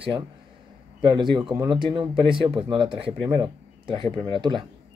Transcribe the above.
Pero les digo, como no tiene un precio, pues no la traje primero. Traje primero a Tula.